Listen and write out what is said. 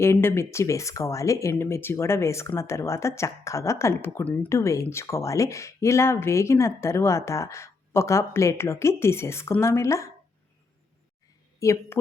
ఎండుమిర్చి వేసుకోవాలి. ఎండుమిర్చి కూడా వేసుకున్న తర్వాత చక్కగా కలుపుకుంటూ వేయించుకోవాలి. ఇలా వేగిన తరువాత ఒక ప్లేట్లోకి తీసేసుకుందాం. ఇలా. ఎప్పుడు.